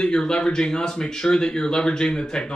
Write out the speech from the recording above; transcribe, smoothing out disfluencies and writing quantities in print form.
That you're leveraging us, make sure that you're leveraging the technology.